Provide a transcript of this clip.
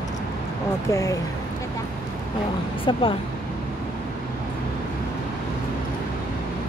Okay. Oh, isa pa.